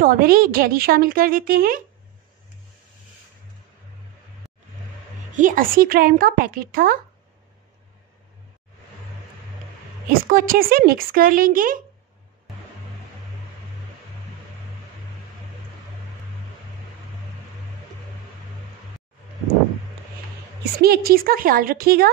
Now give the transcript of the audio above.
Strawberry jelly शामिल कर देते हैं। ये 80 ग्राम का पैकेट था। इसको अच्छे से मिक्स कर लेंगे। इसमें एक चीज़ का ख्याल रखिएगा।